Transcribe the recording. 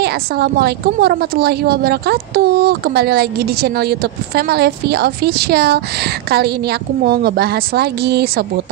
Assalamualaikum warahmatullahi wabarakatuh. Kembali lagi di channel YouTube Fema Levi Official. Kali ini aku mau ngebahas lagi seputar